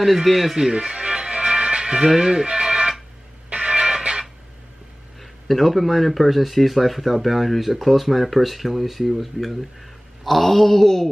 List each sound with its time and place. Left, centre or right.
0.0 s speech: centre
0.7 s music: right
5.2 s speech: centre